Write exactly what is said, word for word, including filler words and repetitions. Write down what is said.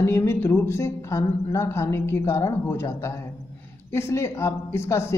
अनियमित रूप से खाना खाने के कारण हो जाता है। इसलिए आप इसका।